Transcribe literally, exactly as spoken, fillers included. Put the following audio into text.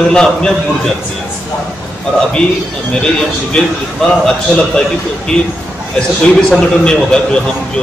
महिला अपने आप जुड़ जाती है। और अभी मेरे ये मुझे इतना अच्छा लगता है कि, कि ऐसा कोई भी संगठन नहीं होगा जो हम जो।